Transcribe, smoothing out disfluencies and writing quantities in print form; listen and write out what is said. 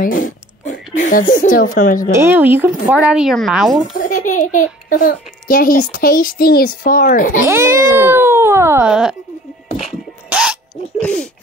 That's still from his mouth. Ew, you can fart out of your mouth? Yeah, he's tasting his fart. Ew!